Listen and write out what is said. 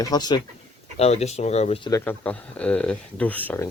Haczy. Nawet jeszcze mogła być tyle klatka dłuższa, więc.